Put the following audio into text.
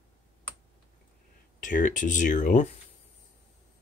Tare it to 0.